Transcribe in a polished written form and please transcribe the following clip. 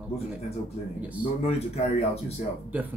Go to the dental clinic. Yes. No need to carry out yourself. Definitely.